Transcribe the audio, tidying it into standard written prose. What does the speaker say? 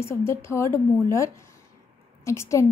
Of the third molar extending.